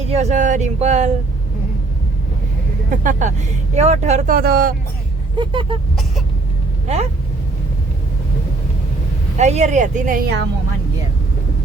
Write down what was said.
ગયો છે ડિમ્પલ, એવો ઠરતો તો. હે, અહીંયા રહેતી નહીં આ મોમાન ઘેર.